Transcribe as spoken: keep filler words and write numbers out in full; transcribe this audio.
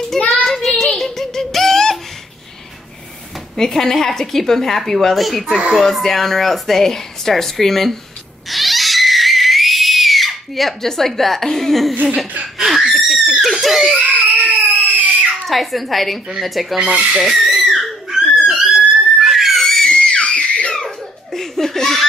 Not me. We kind of have to keep them happy while the pizza cools down or else they start screaming. Yep, just like that. Tyson's hiding from the tickle monster.